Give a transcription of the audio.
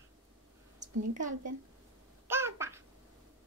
Spune galben. Gata.